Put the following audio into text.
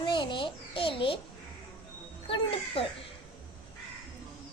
ആമേനെ എലി കൊണ്ടുപോയി.